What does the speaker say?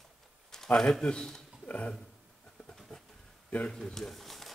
I had this, here it is, yeah.